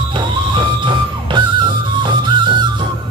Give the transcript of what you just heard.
(no speech)